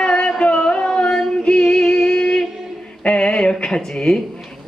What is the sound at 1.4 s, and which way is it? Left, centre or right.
Music, left.